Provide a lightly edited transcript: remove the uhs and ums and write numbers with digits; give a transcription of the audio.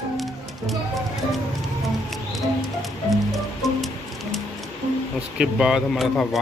उसके बाद हमारा था।